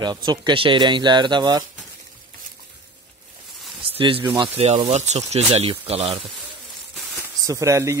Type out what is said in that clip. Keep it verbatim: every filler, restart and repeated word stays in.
Çox qəşəng rəngləri də var. Stretch bir materialı var. Çox gözəl yubkalardır. sıfır əlli.